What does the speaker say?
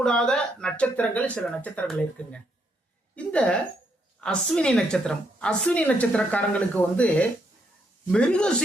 கூடாத நட்சத்திரங்கள் சில நட்சத்திரங்கள் இருக்குங்க. இந்த அஸ்வினி நட்சத்திரம், அஸ்வினி நட்சத்திரக்காரங்களுக்கு வந்து மிருக.